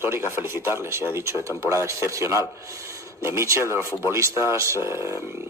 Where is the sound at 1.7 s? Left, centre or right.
Right.